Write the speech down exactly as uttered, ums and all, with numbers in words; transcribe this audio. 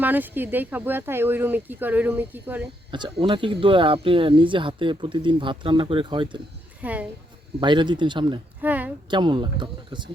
মানুষ কি দেখা বয়া থাকে ওই রুমে কি করে, ওই রুমে কি করে। আচ্ছা, ওনাকে কি দো- আপনি নিজে হাতে প্রতিদিন ভাত রান্না করে খাওয়াইতেন? হ্যাঁ। বাইরে দিতেন সামনে? হ্যাঁ। কেমন লাগতো আপনার কাছে?